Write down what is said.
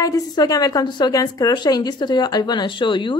Hi, this is Sogand. Welcome to Sogand's Crochet. In this tutorial, I want to show you